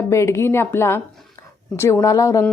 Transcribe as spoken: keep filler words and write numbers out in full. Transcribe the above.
बेडगीने आपला जेवणाला रंग.